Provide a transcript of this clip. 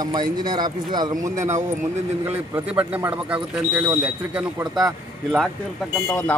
ನಮ್ಮ engineer office ಅದ್ರ ಮುಂದೆ ನಾವು ಮುಂದಿನ ದಿನಗಳಲ್ಲಿ ಪ್ರತಿಭಟನೆ ಮಾಡಬೇಕಾಗುತ್ತೆ ಅಂತೇಳಿ ಒಂದು ಎಚ್ಚರಿಕೆಯನ್ನು ಕೊಡ್ತಾ, ಇಲ್ಲಿ ಆಗ್ತಿರ್ತಕ್ಕಂಥ ಒಂದು.